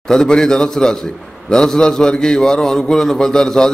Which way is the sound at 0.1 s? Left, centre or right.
Centre.